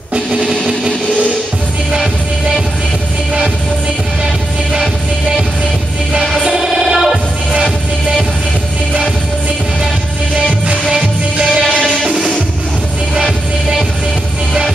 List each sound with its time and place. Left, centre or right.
0.1 s music: right
6.4 s music: centre